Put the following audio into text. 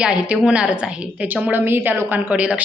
आहे ते होणारच आहे. त्याच्यामुळं मी त्या लोकांकडे लक्ष.